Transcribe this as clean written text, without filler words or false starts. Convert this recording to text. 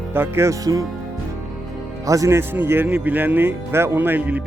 Dakkeus'un hazinesinin yerini bileni ve onunla ilgili.